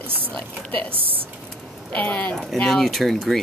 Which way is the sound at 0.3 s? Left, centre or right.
Left.